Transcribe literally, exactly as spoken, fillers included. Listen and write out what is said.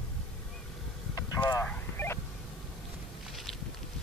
Шла.